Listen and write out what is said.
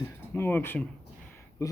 Ну, в общем.